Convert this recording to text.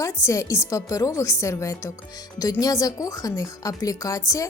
Із паперових серветок. До Дня закоханих аплікація.